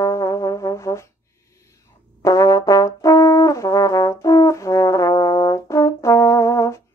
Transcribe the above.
(no speech)